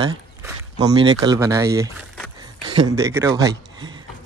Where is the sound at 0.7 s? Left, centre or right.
Centre.